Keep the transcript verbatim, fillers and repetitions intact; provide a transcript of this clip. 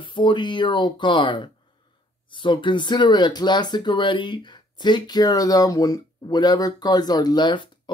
forty year old car. So consider it a classic already. Take care of them when whatever cars are left.